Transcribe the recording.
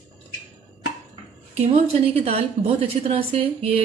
कीमा और चने की दाल बहुत अच्छी तरह से ये